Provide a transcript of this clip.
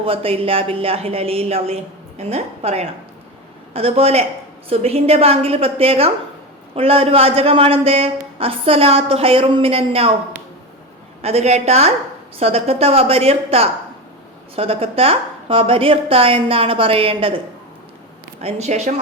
ഖുവത ഇല്ലാ ബില്ലാഹിൽ അലിയിൽ അലീം എന്ന് പറയണം. അതുപോലെ സുബ്ഹിന്റെ ബാങ്കിൽ പ്രത്യേകം ഉള്ള ഒരു വാചകമാണെന്ത്? അസ്സലാത്തു ഹൈറും മിനന്നൗം. അത് കേട്ടാൽ സ്വദഖത്ത വബരിർത്ത, സ്വദഖത്ത വബരിർത്ത എന്നാണ് പറയേണ്ടത്. അതിനുശേഷം.